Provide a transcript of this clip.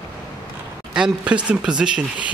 And piston position